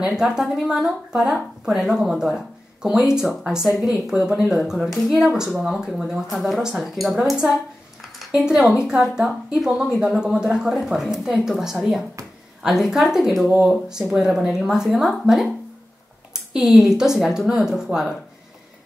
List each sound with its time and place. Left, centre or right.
0.0 s speech: centre
5.2 s speech: centre
8.3 s speech: centre
13.5 s speech: centre